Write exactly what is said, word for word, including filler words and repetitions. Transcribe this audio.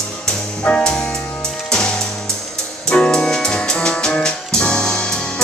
(no speech)